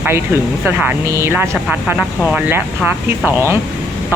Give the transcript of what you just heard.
ไปถึงสถานีราชภัฏพระนครและ park ที่ 2